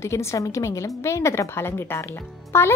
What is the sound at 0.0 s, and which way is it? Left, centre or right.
Speech, left.